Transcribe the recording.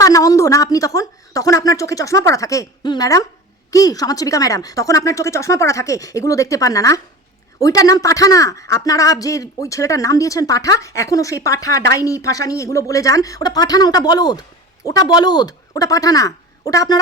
পান না, অন্ধ না আপনি? তখন তখন আপনার চোখে চশমা পড়া থাকে। ম্যাডাম, কি সমাজসেবিকা ম্যাডাম, তখন আপনার চোখে চশমা পড়া থাকে, এগুলো দেখতে পান না? না, ওইটার নাম পাঠা না। আপনারা যে ওই ছেলেটার নাম দিয়েছেন পাঠা, এখনও সেই পাঠা, ডাইনি, ফাঁসানি এগুলো বলে যান। ওটা পাঠা না, ওটা বলদ, ওটা বলদ, ওটা পাঠা না, ওটা আপনারা।